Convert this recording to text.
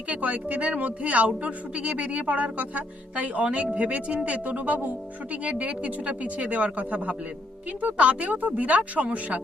কয়েকদিনের মধ্যেই outdoor shooting এ বেরিয়ে পড়ার কথা, তাই অনেক ভেবেচিন্তে তনুবাবু শুটিং এর ডেট কিছুটা পিছিয়ে দেওয়ার কথা ভাবলেন। কিন্তু তাতেও তো বিরাট সমস্যা।